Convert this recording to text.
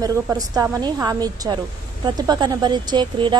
మెరుగుపరుస్తామని హామీ ఇచ్చారు. ప్రతిభ కనబరిచే క్రీడా.